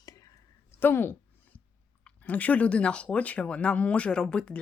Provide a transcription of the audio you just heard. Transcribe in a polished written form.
Тому, якщо людина хоче, вона може робити для.